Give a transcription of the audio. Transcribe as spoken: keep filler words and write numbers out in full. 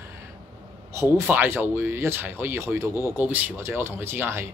好快就會一齊可以去到嗰個高潮，或者我同佢之間係。